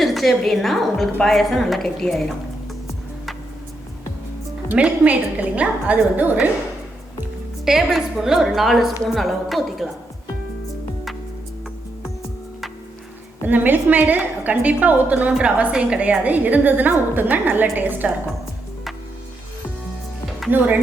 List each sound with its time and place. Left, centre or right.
0.0 s a woman's voice: centre
5.0 s a woman's voice: right
7.6 s a woman's voice: centre
13.4 s a woman's voice: right
20.5 s a woman's voice: right